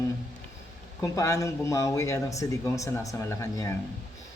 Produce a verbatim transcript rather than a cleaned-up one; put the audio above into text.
Kung paanong bumawi etong si Digong sa nasa Malacanang.